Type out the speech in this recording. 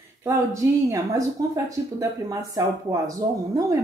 Claudinha, mas o contratipo da Primacial Poison não é